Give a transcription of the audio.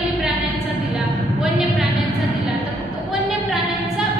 प्राण्यांचा दिला, वन्य प्राण्यांचा दिला, तर मग तो वन्य प्राण्यांचा.